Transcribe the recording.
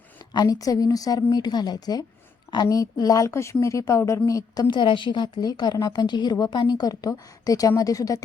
आणि चवीनुसार मीठ घालायचं आहे. आणि लाल काश्मीरी पावडर मी एकदम जराशी घातली, कारण आपण जे हिरवं पाणी करतो त्याच्यामध्ये सुद्धा.